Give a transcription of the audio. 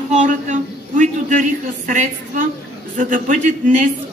Хората, които дариха средства, за да бъде днес.